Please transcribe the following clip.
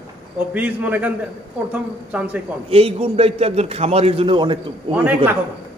ও বীজ মনে করেন প্রথম চান্সে কম। এই গুণটাই তো একজন খামারির জন্য অনেক অনেক লাভবান।